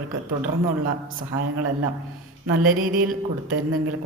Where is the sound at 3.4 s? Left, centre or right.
Right.